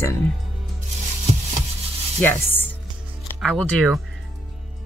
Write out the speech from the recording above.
Yes, I will do.